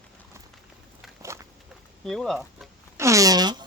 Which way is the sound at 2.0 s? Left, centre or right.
Centre.